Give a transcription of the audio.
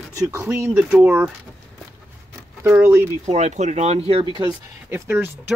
To clean the door thoroughly before I put it on here, because if there's dirt